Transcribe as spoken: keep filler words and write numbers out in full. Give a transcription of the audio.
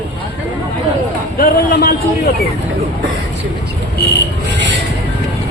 दररोजला माल चोरी होतो.